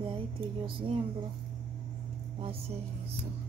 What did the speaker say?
De ahí que yo siembro, hace eso.